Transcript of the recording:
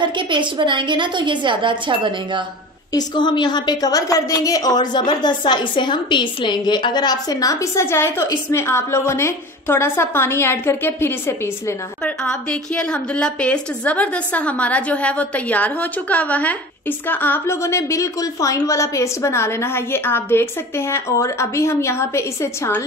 करके पेस्ट बनाएंगे ना तो ये ज्यादा अच्छा बनेगा। इसको हम यहाँ पे कवर कर देंगे और जबरदस्त सा इसे हम पीस लेंगे। अगर आपसे ना पीसा जाए तो इसमें आप लोगों ने थोड़ा सा पानी ऐड करके फिर इसे पीस लेना। पर आप देखिए अल्हम्दुलिल्लाह पेस्ट जबरदस्त सा हमारा जो है वो तैयार हो चुका हुआ है। इसका आप लोगों ने बिल्कुल फाइन वाला पेस्ट बना लेना है, ये आप देख सकते हैं। और अभी हम यहाँ पे इसे छान।